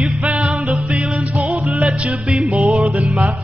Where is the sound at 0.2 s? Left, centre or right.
Right.